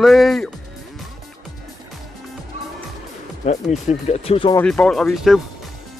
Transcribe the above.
Let me see if we get two of these two.